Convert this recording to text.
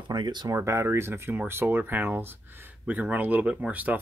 When I get some more batteries and a few more solar panels, we can run a little bit more stuff.